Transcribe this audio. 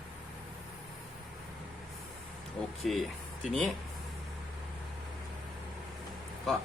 โอเค ทีนี้ ก็